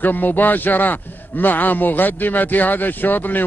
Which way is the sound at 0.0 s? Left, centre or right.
Left.